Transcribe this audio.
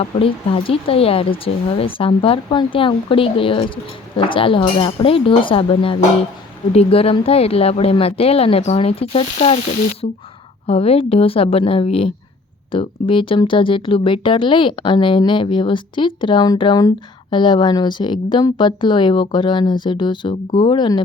આપણી ભાજી તૈયાર છે. હવે સાંભાર પણ ત્યાં ઉકળી ગયો છે. તો ચાલો હવે આપણે ઢોસા બનાવીએ. દૂધી ગરમ થાય એટલે આપણે એમાં તેલ અને પાણીથી છંટકાવ કરીશું. હવે ઢોસા બનાવીએ. તો 2 ચમચા જેટલું બેટર લઈ અને એને વ્યવસ્થિત રાઉન્ડ રાઉન્ડ હલાવવાનો છે. એકદમ પતલો એવો કરવાનો છે ઢોસો, ગોળ અને.